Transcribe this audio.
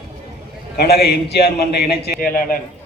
கழக எம்ஜிஆர் மன்ற இணைச் செயலாளர்.